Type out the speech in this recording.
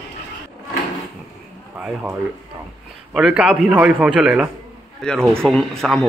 擺開檔，我哋膠片可以放出嚟啦。1號風，3號。